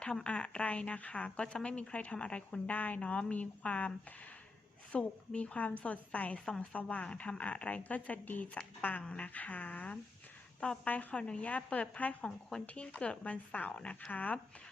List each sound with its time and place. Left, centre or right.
0.3 s a woman's voice: left
2.7 s a woman's voice: left
6.4 s speech: centre
6.7 s a woman's voice: left
12.2 s speech: centre
12.6 s a woman's voice: left